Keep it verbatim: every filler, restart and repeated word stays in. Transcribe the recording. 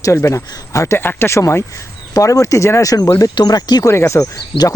চলবে না। হয়তো একটা সময় পরবর্তী জেনারেশন বলবে, তোমরা কি করে গেছো যখন।